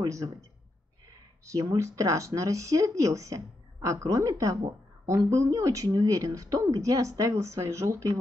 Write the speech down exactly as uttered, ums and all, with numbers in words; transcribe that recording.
Хемуль страшно рассердился, а кроме того, он был не очень уверен в том, где оставил свои желтые.